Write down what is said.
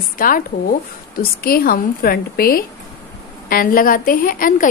Start हो तो उसके हम फ्रंट पे एन लगाते हैं। एन का।